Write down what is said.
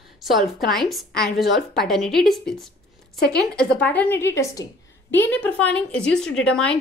solve crimes, and resolve paternity disputes. Second is the paternity testing. DNA profiling is used to determine